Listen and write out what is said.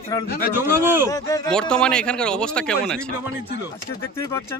বর্তমানে এখানকার অবস্থা কেমন আছে? আজকে দেখতেই পাচ্ছেন।